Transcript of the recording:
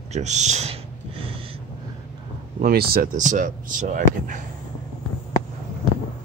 Just let me set this up so I can.